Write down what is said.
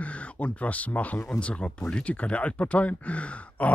Und was machen unsere Politiker der Altparteien?